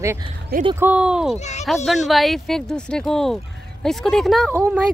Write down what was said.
ये देखो husband wife एक दूसरे को, इसको देखना, ओ my.